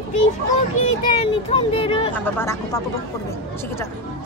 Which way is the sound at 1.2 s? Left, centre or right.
Centre.